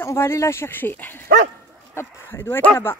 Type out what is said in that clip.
On va aller la chercher. Hop, elle doit être là-bas.